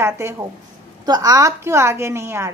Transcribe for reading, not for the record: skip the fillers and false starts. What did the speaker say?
जाते हो, तो आप क्यों आगे नहीं आ रहे?